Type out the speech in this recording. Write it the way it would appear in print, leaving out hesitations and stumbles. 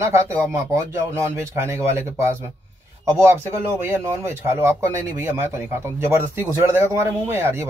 खाते हो, आप वहाँ पहुँच जाओ नॉन वेज खाने के वाले के पास में, अब वो आपसे कह लो भैया नॉन वेज खा लो, आपका नहीं नहीं भैया मैं तो नहीं खाता हूँ, जबरदस्ती घुसेड़ देगा तुम्हारे मुंह में यार। ये।